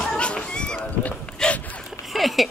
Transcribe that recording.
The worst surprise ever. Hey.